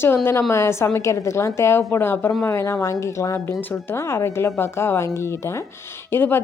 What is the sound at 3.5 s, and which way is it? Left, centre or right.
Speech, left.